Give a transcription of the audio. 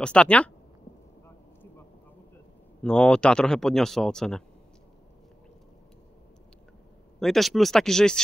Ostatnia? No, ta trochę podniosła ocenę. No i też plus taki, że jest